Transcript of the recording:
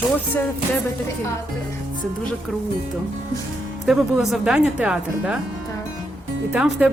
Що це в тебе таке? Театр. Це дуже круто. В тебе було завдання театр, да? Так. І там в тебе.